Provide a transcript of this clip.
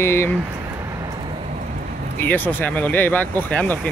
Y eso, o sea, me dolía, iba cojeando al